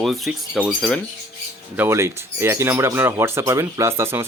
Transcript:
667788। এই একই নম্বরে আপনারা হোয়াটসঅ্যাপ পাবেন, প্লাস তার সঙ্গে।